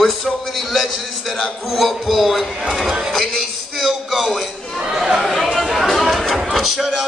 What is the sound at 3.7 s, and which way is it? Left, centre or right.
Music, centre.